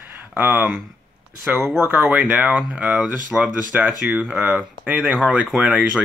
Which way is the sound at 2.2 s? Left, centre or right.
Right.